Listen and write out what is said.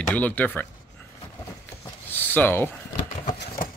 Do look different. So,